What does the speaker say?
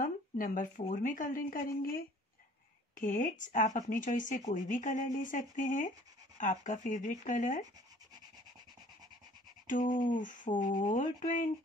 हम नंबर 4 में कलरिंग करेंगे। किड्स, आप अपनी चॉइस से कोई भी कलर ले सकते हैं, आपका favourite colour. 2 4 20।